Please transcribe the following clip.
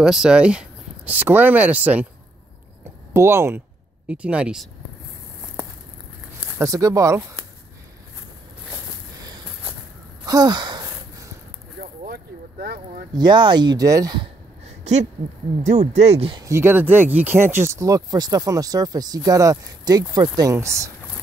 USA. Square Medicine. Blown. 1890s. That's a good bottle. You got lucky with that one. Yeah, you did. Keep, dude, dig. You gotta dig. You can't just look for stuff on the surface. You gotta dig for things.